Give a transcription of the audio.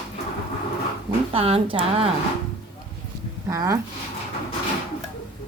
น้ำตาลจ้า ค่ะ